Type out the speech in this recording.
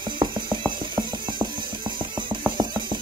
(no speech)